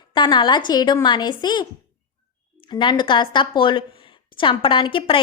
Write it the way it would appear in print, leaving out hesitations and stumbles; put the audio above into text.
తను అలా చేయడం మానేసి నన్ను కాస్త చంపడానికి.